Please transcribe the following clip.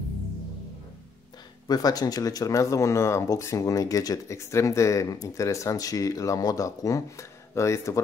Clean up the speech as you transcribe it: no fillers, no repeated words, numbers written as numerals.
Voi face în cele ce urmează un unboxing unui gadget extrem de interesant și la mod acum. Este vorba